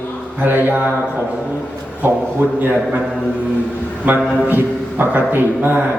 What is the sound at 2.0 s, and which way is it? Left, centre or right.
Speech, right.